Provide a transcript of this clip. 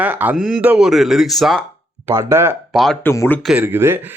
அந்த ஒரு லிரிக்ஸாக பட பாட்டு முழுக்க இருக்குது.